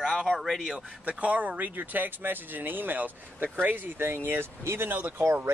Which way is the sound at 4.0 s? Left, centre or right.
Right.